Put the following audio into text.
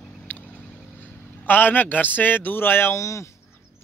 आज मैं घर से दूर आया हूँ।